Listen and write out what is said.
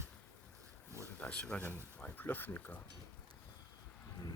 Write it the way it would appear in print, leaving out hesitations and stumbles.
뭐 날씨가 좀 많이 풀렸으니까.